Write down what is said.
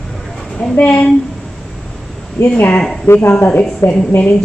And then, yun nga, they found out it's meningitis.